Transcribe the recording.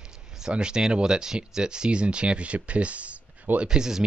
It's understandable that season championship pisses me.